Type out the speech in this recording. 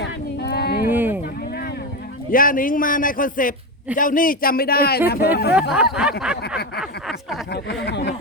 นี่ ย่าหนิงมาในคอนเซปต์เจ้าหนี้จำไม่ได้นะผม